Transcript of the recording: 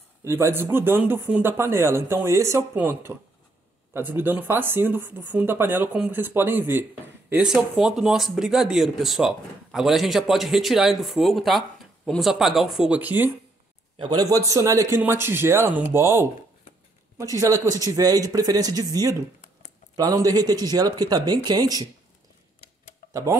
Ele vai desgrudando do fundo da panela. Então esse é o ponto. Tá desgrudando facinho do fundo da panela, como vocês podem ver. Esse é o ponto do nosso brigadeiro, pessoal. Agora a gente já pode retirar ele do fogo, tá? Vamos apagar o fogo aqui. E agora eu vou adicionar ele aqui numa tigela, num bowl. Uma tigela que você tiver aí, de preferência de vidro, pra não derreter a tigela, porque tá bem quente. Tá bom?